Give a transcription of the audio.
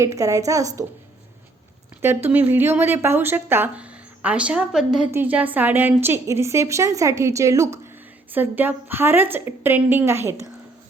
करायचा असतो. तर तुम्ही व्हिडिओमध्ये पाहू शकता, अशा पद्धतीच्या साड्यांचे रिसेप्शनसाठीचे लुक सध्या फारच ट्रेंडिंग आहेत.